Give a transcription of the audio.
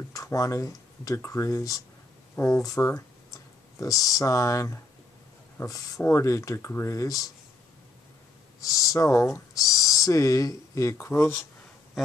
20 degrees over the sine of 40 degrees. So C equals